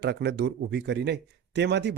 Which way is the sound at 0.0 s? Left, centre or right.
Right.